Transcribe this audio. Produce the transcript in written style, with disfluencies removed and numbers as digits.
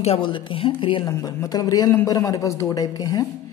क्या बोल देते हैं, रियल नंबर। मतलब रियल नंबर हमारे पास दो टाइप के हैं।